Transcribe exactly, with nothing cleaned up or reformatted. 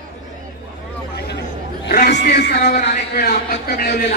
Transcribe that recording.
राष्ट्रीय स्तरावर अनेक वेळा पदक मिळवलेला.